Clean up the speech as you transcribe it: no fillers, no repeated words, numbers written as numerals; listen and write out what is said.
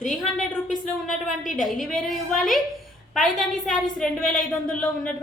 300 రూపీస్లో ఉన్నటువంటి డైలీ వేరు ఇవ్వాలి. పైథానీ శారీస్ 2500లో ఉన్నటువంటి.